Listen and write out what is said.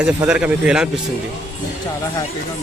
As a ఫాదర్గా మీకు ఎలా అనిపిస్తుంది? చాలా హ్యాపీగా.